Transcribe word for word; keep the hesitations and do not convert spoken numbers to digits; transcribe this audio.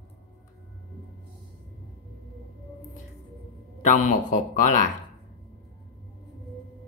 Trong một hộp có là.